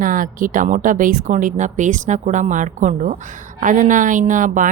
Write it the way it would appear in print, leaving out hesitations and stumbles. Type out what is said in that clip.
ಹಾಕಿ tomato ಬೇಯಿಸ್ಕೊಂಡಿದ್ದನ್ನ ಪೇಸ್ಟ್ನ ಕೂಡ ಮಾಡಿಕೊಂಡು ಅದನ್ನು ಇನ್ನು.